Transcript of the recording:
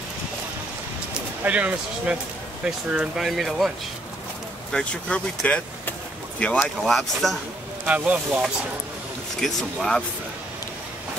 How you doing, Mr. Smith? Thanks for inviting me to lunch. Thanks for coming, Ted. Do you like lobster? I love lobster. Let's get some lobster.